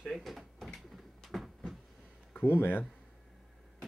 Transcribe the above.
Shake it. Cool, man.